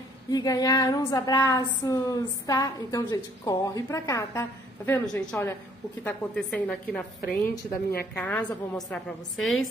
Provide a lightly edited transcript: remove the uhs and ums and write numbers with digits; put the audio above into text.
E ganhar uns abraços, tá? Então, gente, corre pra cá, tá? Tá vendo, gente? Olha o que tá acontecendo aqui na frente da minha casa, vou mostrar pra vocês.